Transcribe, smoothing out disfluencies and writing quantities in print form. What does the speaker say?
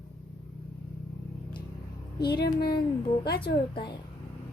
이름은 뭐가 좋을까요?